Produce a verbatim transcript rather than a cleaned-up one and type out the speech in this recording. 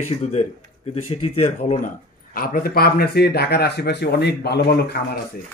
বেশি দুধের, কিন্তু সেটিতে আর হলো না। আপনাদের পাবনার চেয়ে ঢাকার আশেপাশে অনেক ভালো ভালো খামার আছে।